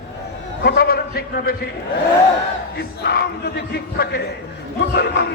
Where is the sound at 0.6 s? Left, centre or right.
Left.